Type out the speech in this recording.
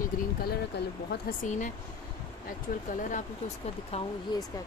Green colour है, colour बहुत हसीन है। एक्चुअल कलर आपको इसका दिखाऊं, ये इसका।